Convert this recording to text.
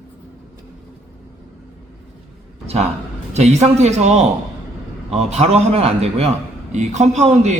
자, 이 상태에서 바로 하면 안 되고요. 이 compound에